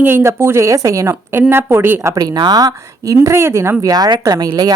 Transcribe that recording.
நீங்க இந்த பூஜையை செய்யணும். என்ன பொடி அப்படின்னா, இன்றைய தினம் வியாழக்கிழமை இல்லையா?